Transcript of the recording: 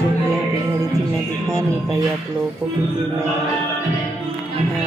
यहाँ पे खड़ी थी, मैं दिखा नहीं पाई आप लोगों को क्योंकि मैं।